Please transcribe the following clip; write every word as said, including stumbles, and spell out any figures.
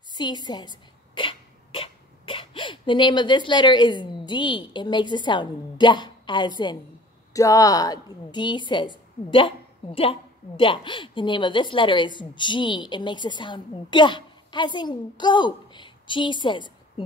C says K, K, K. The name of this letter is D. It makes a sound D, as in dog. D says D, D, D. The name of this letter is G. It makes a sound G, as in goat. G says